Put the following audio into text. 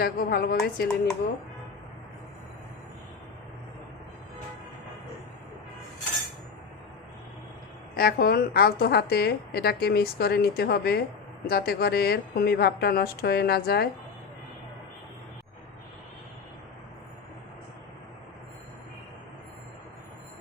এটাকেও ভালোভাবে চেলে নিব। এখন আলতো হাতে এটাকে মিক্স করে নিতে হবে, যাতে করে এর ফুমি ভাবটা নষ্ট হয়ে না যায়।